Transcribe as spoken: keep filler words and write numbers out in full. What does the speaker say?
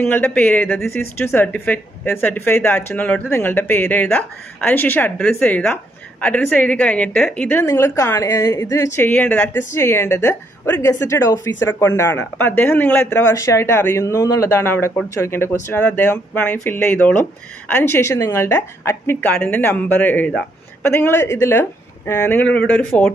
നിങ്ങളുടെ പേര് എഴുതുക. This is to certify certify that എന്നുള്ളിടത്ത് നിങ്ങളുടെ പേര് എഴുതുക. അതിനുശേഷം അഡ്രസ്സ് എഴുതുക. അഡ്രസ്സ് എഴുതി കഴിഞ്ഞിട്ട് ഇത് നിങ്ങൾ കാണ ഇത് ചെയ്യേണ്ടത്, അറ്റസ്റ്റ് ചെയ്യേണ്ടത് ഒരു ഗസറ്റഡ് ഓഫീസറെ കൊണ്ടാണ്. അപ്പോൾ അദ്ദേഹം നിങ്ങൾ എത്ര വർഷമായിട്ട് അറിയുന്നു എന്നുള്ളതാണ് അവിടെ കൊണ്ട് ചോദിക്കേണ്ട ക്വസ്റ്റ്യൻ. അത് അദ്ദേഹം വേണമെങ്കിൽ ഫില്ല് ചെയ്തോളും. അതിനുശേഷം നിങ്ങളുടെ അഡ്മിറ്റ് കാർഡിന്റെ നമ്പർ എഴുതാം. അപ്പോൾ നിങ്ങൾ ഇതിൽ നിങ്ങൾ ഇവിടെ ഒരു ഫോട്ടോ.